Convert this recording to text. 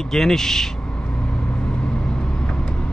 Geniş.